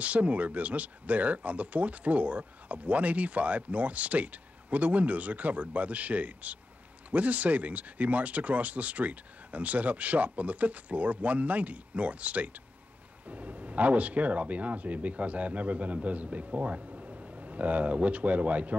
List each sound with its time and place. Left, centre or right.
0.0 s speech: right